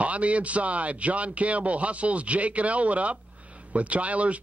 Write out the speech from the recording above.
On the inside, John Campbell hustles Jake and Elwood up with Tyler's.